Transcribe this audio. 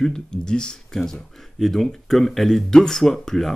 10-15 heures. Et donc, comme elle est deux fois plus large,